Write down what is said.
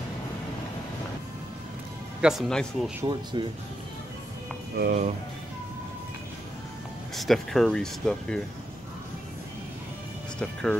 Got some nice little shorts here. Steph Curry stuff here. Steph Curry.